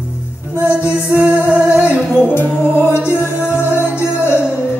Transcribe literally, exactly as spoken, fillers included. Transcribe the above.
Nagize impungenge.